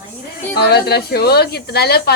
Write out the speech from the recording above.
ಅವ್ರ ಹತ್ರ ಶೋಕಿತ್ತದಲ್ಲೇ.